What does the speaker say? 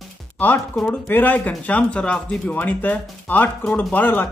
8 करोड़। फिर आए घनश्याम सर्राफ जी भिवानी तै 8 करोड़ 12 लाख।